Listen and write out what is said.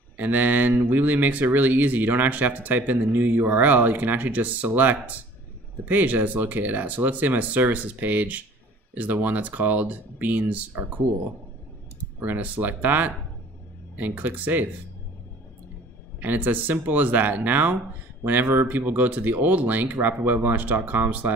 And then Weebly makes it really easy. You don't actually have to type in the new URL. You can actually just select the page that it's located at. So let's say my services page is the one that's called Beans Are Cool. We're going to select that and click save. And it's as simple as that. Now, whenever people go to the old link, rapidweblaunch.com/